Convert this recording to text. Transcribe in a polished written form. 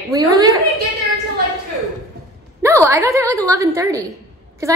We were there. You didn't get there until like 2. No, I got there at like 11:30. Because I